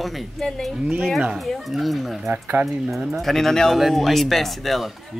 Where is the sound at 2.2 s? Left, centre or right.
Right.